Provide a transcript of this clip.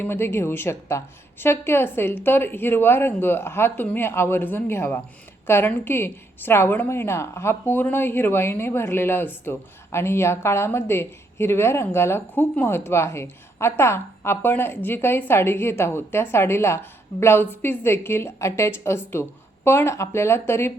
मध्ये घेऊ शकता. शक्य असेल तर हिरवा रंग हा तुम्ही आवर्जून घ्यावा, कारण की श्रावण महिना हा पूर्ण हिरवाईने भरलेला असतो आणि या काळामध्ये हिरव्या रंगाला खूप महत्त्व आहे. आता आपण जी काही साडी घेत आहोत त्या साडीला ब्लाऊज पीस देखील अटॅच असतो, पण आपल्याला तरी.